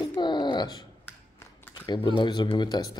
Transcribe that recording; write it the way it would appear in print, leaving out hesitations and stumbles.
Masz. Czekaj, Brunowi zrobimy test.